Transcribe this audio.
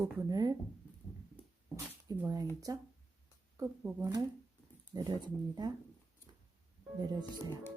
부분을 이 모양 있죠? 끝부분을 내려줍니다. 내려주세요.